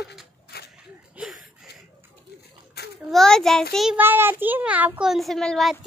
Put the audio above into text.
वो जैसे ही बाहर आती है मैं आपको उनसे मिलवाती।